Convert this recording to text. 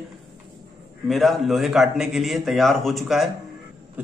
मेरा लोहे काटने के लिए तैयार हो चुका है। तो।